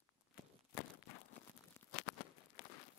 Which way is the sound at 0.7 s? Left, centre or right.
Left.